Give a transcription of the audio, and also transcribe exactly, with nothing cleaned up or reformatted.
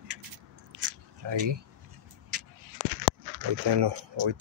Ahí. Ahorita no, ahorita.